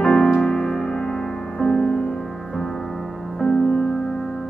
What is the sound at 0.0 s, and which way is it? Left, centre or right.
Music, centre.